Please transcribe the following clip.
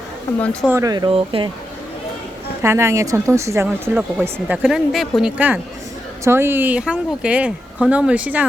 한번 투어를 이렇게 다낭의 전통시장을 둘러보고 있습니다. 그런데 보니까 저희 한국의 건어물 시장.